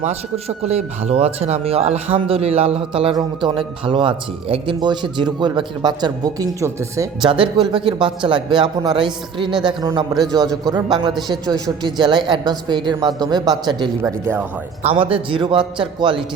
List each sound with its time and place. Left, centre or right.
0.0 s a woman's voice: right; by 14.4 s centre
14.8 s speech: right